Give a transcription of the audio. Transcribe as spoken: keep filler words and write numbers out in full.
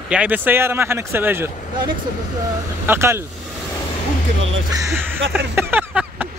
يعني بالسيارة ما حنكسب أجر. لا نكسب بس أقل. ممكن والله. لا تعرف.